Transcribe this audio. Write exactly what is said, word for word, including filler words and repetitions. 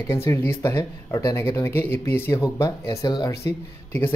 ভেকেঞ্চিৰ list আহে আৰু তেনেকৈ তেনেকৈ A P S চিয়ে হওক বা S L R C, ঠিক আছে।